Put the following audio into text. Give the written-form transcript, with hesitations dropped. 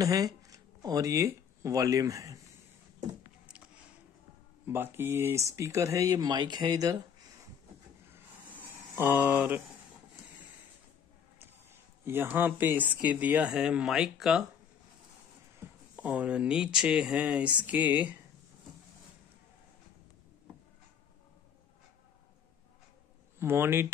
है और ये वॉल्यूम है। बाकी ये स्पीकर है, ये माइक है इधर, और यहाँ पे इसके दिया है माइक का, और नीचे है इसके मॉनिटर।